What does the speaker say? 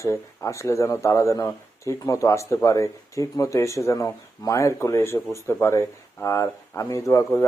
আসলে যেন তারা যেন ঠিক মতো আসতে পারে, ঠিক মতো এসে যেন মায়ের কোলে এসে পুষতে পারে। আর আমি দোয়া করি।